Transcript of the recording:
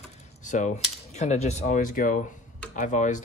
So kind of just always go, I've always